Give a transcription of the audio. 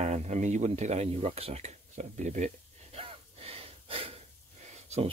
I mean, you wouldn't take that in your rucksack. That'd be a bit... It's almost